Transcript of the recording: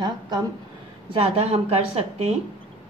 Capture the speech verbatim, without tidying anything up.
कम ज़्यादा हम कर सकते हैं।